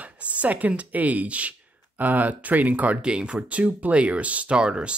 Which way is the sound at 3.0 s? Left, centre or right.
Centre.